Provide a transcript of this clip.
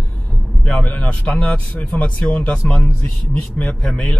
Ja, mit einer Standardinformation, dass man sich nicht mehr per Mail